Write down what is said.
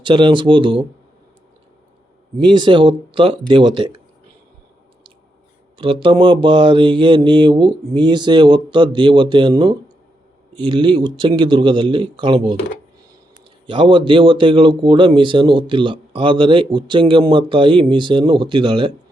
ಆಶ್ಚರ್ಯ ಅನಿಸ್ಬೋದು, ಮೀಸೆ ಹೊತ್ತ ದೇವತೆ. ಪ್ರಥಮ ಬಾರಿಗೆ ನೀವು ಮೀಸೆ ಹೊತ್ತ ದೇವತೆಯನ್ನು ಇಲ್ಲಿ ಉಚ್ಚಂಗಿದುರ್ಗದಲ್ಲಿ ಕಾಣಬಹುದು. ಯಾವ ದೇವತೆಗಳು ಕೂಡ ಮೀಸೆಯನ್ನು ಹೊತ್ತಿಲ್ಲ, ಆದರೆ ಉಚ್ಚಂಗಮ್ಮ ತಾಯಿ ಮೀಸೆಯನ್ನು ಹೊತ್ತಿದ್ದಾಳೆ.